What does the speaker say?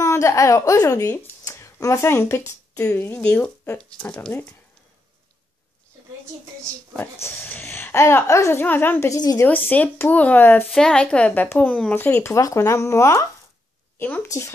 Alors aujourd'hui, on va faire une petite vidéo. Attendez. Ouais. Alors aujourd'hui, on va faire une petite vidéo, c'est pour faire avec, pour vous montrer les pouvoirs qu'on a moi et mon petit frère.